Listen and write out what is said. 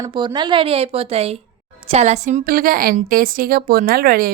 మన పూర్ణాలు రెడీ అయిపోతాయి. చాలా సింపుల్గా అండ్ టేస్టీగా పూర్ణాలు రెడీ.